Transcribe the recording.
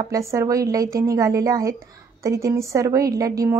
आपल्या सर्व इडल्या इथे निघालेल्या आहेत. तर इथे मी सर्व इडल्या डिमोल्ड.